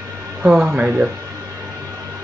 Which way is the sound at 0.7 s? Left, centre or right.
Centre.